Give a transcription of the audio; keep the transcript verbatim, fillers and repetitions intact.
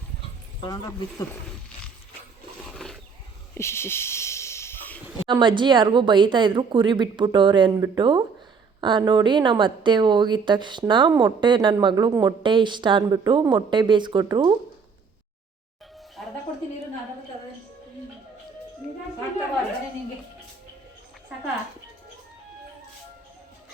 ತಗೊಂಡೋಗಿ ಬಿತ್ತು. ನಮ್ಮ ಅಜ್ಜಿ ಯಾರಿಗೂ ಬೈತಾ ಇದ್ರು, ಕುರಿ ಬಿಟ್ಬಿಟ್ಟವ್ರೆ ಅಂದ್ಬಿಟ್ಟು. ನೋಡಿ, ನಮ್ಮ ಅತ್ತೆ ಹೋಗಿದ ತಕ್ಷಣ ಮೊಟ್ಟೆ, ನನ್ನ ಮಗಳಿಗೆ ಮೊಟ್ಟೆ ಇಷ್ಟ ಅಂದ್ಬಿಟ್ಟು ಮೊಟ್ಟೆ ಬೇಯಿಸ್ಕೊಟ್ರು. ಅರ್ಧ ಕೊಡ್ತೀನಿ ಇರು, ನಾನು ಅರ್ಧ ಸಾಕು ತಗೋ, ಅರ್ಧನೇ ನಿಂಗೆ. ಸಾಕಾ?